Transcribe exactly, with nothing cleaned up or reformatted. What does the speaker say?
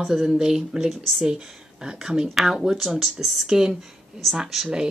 Rather than the malignancy uh, coming outwards onto the skin, it's actually